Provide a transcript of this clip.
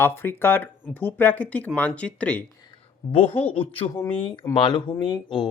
আফ্রিকার ভূপ্রাকৃতিক মানচিত্রে বহু উচ্চভূমি, মালভূমি ও